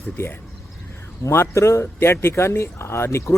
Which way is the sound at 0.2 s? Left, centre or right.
Left.